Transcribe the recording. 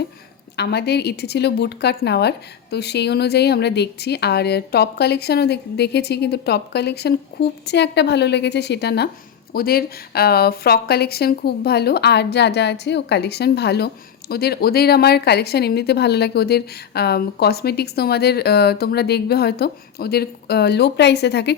আমাদের ইচ্ছে ছিল বুট কাট নেওয়ার, তো সেই অনুযায়ী আমরা দেখছি। আর টপ কালেকশানও দেখেছি, কিন্তু টপ কালেকশান খুব যে একটা ভালো লেগেছে সেটা না। ওদের ফ্রক কালেকশান খুব ভালো, আর যা যা আছে ও কালেকশান ভালো ওদের। আমার কালেকশান এমনিতে ভালো লাগে। ওদের কসমেটিক্স তোমরা দেখবে হয়তো ওদের লো প্রাইসে থাকে।